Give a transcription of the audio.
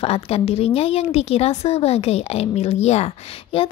Manfaatkan dirinya yang dikira sebagai Emilia. Ya.